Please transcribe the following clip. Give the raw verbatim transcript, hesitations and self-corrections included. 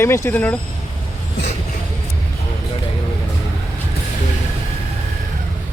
Time ಎಷ್ಟಿದೆ ನೋಡು.